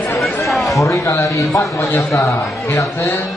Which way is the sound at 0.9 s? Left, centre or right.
Left.